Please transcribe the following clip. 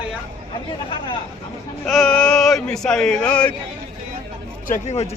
ওই মিসাইল, ওই চেকিং হয়েছে।